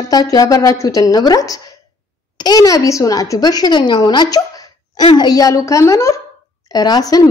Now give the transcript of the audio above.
ሰርታችሁ ያፈራችሁትን ንብረት ጤና ቢስ ሆናችሁ በሽተኛ ሆናችሁ እያሉ ከመኖር ራስን።